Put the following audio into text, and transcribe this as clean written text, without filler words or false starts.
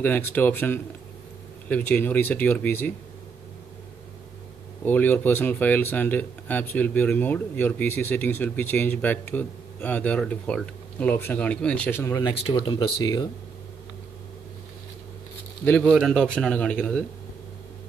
Next option ലഭിച്ചു കഴിഞ്ഞു, reset your PC. All your personal files and apps will be removed. Your PC settings will be change back to their default എന്നുള്ള option കാണിക്കും. അതിനുശേഷം നമ്മൾ next button press ചെയ്യുക. ഇതിലിപ്പോൾ രണ്ട് ഓപ്ഷനാണ് കാണിക്കുന്നത്.